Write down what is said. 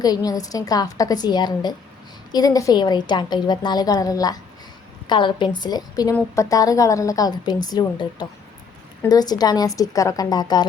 കഴിഞ്ഞു എന്ന് വെച്ചിട്ട് ഞാൻ ക്രാഫ്റ്റൊക്കെ ചെയ്യാറുണ്ട്. ഇതെന്റെ ഫേവറേറ്റ് ആണ് കേട്ടോ. 24 കളറുള്ള കളർ പെൻസിൽ, പിന്നെ 36 കളറുള്ള കളർ പെൻസിലും ഉണ്ട് കേട്ടോ. ഇത് വെച്ചിട്ടാണ് ഞാൻ സ്റ്റിക്കറൊക്കെ ഉണ്ടാക്കാറ്.